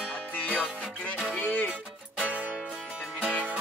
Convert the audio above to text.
A ti yo te creí y terminé.